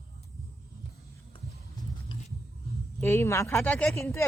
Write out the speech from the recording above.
এই মাখাটাকে কিন্তু।